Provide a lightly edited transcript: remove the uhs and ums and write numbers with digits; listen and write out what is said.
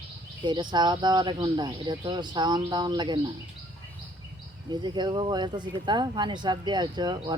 এটা সাওয়া দাওয়ার ঘন্টা, এটা তো সাওয়ান দাওয়ান লাগে না। এই যে কেউ বাবা এত শিখে তা পানি সার দিয়ে আলছো।